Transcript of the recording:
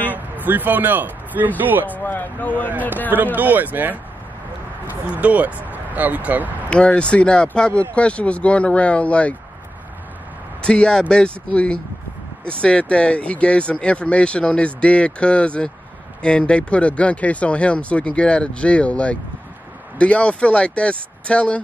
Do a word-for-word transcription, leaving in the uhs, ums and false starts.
Free phone now. Free them do it. Free them do it, man. Free them do it. How we coming? All right, see now, a popular question was going around, like T I basically said that he gave some information on his dead cousin and they put a gun case on him so he can get out of jail. Like, do y'all feel like that's telling?